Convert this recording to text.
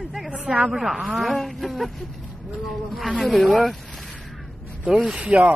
虾不少哈。看看这里边都是虾。